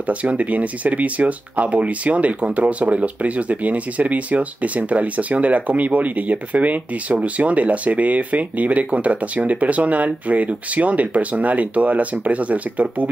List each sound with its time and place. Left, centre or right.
0.0 s speech: right